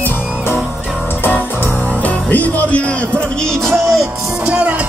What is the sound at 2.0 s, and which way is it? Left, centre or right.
Music, left.